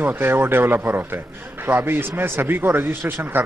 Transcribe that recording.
होते हैं, वो डेवलपर होते हैं। तो अभी इसमें सभी को रजिस्ट्रेशन कर।